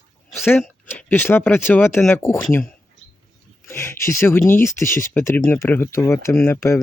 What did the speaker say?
Все, пішла працювати на кухню. Ще сьогодні їсти щось потрібно приготувати, напевно.